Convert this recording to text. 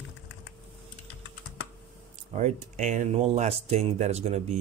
All right, and one last thing that is going to be